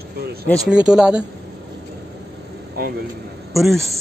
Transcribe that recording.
Necha pulga to'ladi? 11 mingdan. 100.